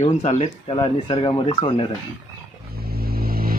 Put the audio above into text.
घेऊन चाललेत त्याला निसर्गामध्ये सोडण्यासाठी.